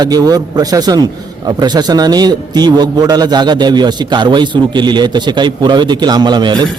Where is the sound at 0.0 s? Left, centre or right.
Centre.